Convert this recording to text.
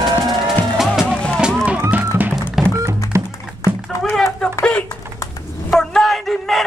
So we have to beat for 90 minutes.